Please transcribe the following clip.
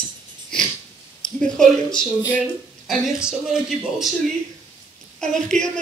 בכל יום שעובר, אני אחשוב על הגיבור שלי, על אחי.